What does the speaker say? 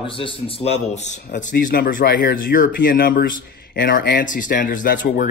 Resistance levels. That's these numbers right here. It's European numbers and our ANSI standards. That's what we're